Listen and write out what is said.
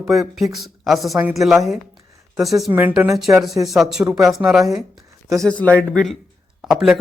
रुपये फिक्स असं सांगितलेलं आहे. तसेच मेंटेनन्स चार्ज हे 700 रुपये असणार आहे. तसेच लाईट बिल आपल्याकडे.